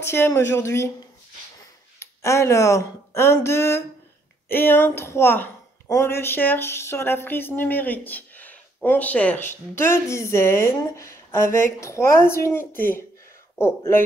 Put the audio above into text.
Centième aujourd'hui. Alors, 1, 2 et 1, 3. On le cherche sur la frise numérique. On cherche deux dizaines avec trois unités. Oh, là,